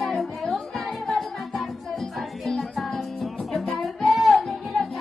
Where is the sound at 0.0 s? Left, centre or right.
Centre.